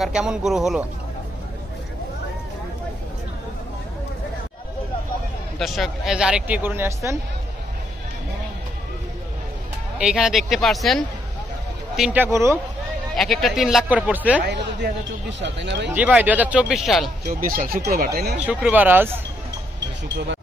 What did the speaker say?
কেমন গরু হলো। দর্শক, এই যে আরেকটি গরু নিয়ে আসছেন, এইখানে দেখতে পারছেন তিনটা গরু, এক একটা 3 লাখ করে পড়ছে। এটা তো 2024 সাল, তাই না ভাই? জি ভাই, 2024 সাল। 24 সাল শুক্রবার, তাই না? শুক্রবার আজ। শুক্রবার।